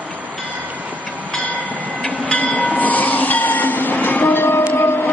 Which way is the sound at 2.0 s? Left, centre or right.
Left.